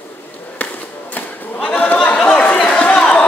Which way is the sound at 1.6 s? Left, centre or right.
Left.